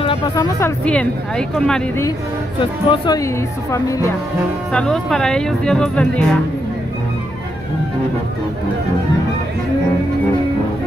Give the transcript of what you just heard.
La pasamos al 100, ahí con Maridy, su esposo y su familia. Saludos para ellos, Dios los bendiga.